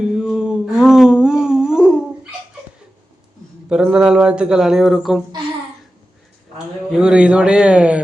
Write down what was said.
பிறந்த நாள் வாழ்த்துக்கள் அனைவருக்கும். இவர் இதோடைய.